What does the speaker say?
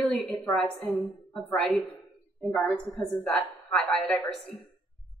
Really, it thrives in a variety of environments because of that high biodiversity.